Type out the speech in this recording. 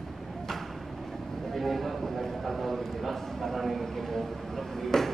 Tapi ini akan terpantau lebih jelas karena memiliki lebih.